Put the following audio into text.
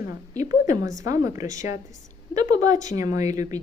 І будемо з вами прощатись. До побачення, мої любі.